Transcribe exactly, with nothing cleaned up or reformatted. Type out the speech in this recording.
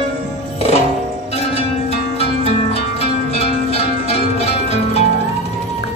(no speech)